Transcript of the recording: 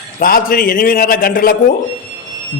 రాత్రి 8:30 గంటలకు.